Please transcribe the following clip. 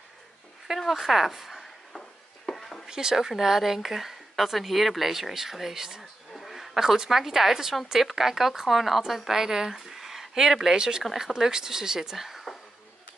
Ik vind hem wel gaaf. Even over nadenken. Dat het een herenblazer is geweest. Maar goed, het maakt niet uit. Het is wel een tip. Kijk ook gewoon altijd bij de herenblazers. Kan echt wat leuks tussen zitten.